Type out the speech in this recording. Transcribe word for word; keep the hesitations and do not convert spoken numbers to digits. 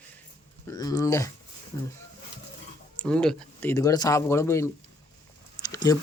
ఉండు, ఇది కూడా చాప కూడా పోయింది.